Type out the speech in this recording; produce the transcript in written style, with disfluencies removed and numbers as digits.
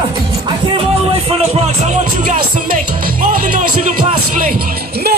I came all the way from the Bronx. I want you guys to make all the noise you can possibly make.